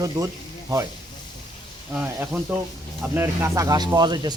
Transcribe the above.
দুধ হয়। এখন তো আপনার কাঁচা ঘাস পাওয়া যাইতেছে।